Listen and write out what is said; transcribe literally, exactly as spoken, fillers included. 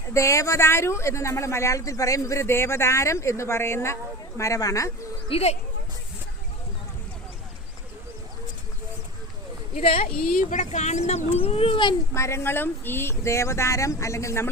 ദേവദാരു എന്ന് നമ്മൾ മലയാളത്തിൽ പറയും. ഇവർ ദേവതാരം എന്ന് പറയുന്ന മരമാണ് ഇത്. ഇത് ഈ ഇവിടെ കാണുന്ന മുഴുവൻ മരങ്ങളും ഈ ദേവതാരം അല്ലെങ്കിൽ നമ്മൾ.